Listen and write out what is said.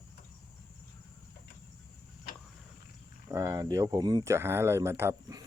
เดี๋ยวผมจะหาอะไรมาทับ